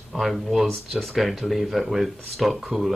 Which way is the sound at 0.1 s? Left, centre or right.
Centre.